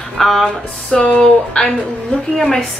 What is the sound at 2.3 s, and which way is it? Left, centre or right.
Speech, centre.